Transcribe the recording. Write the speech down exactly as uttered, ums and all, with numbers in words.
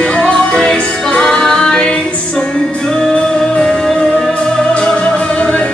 Always find some good.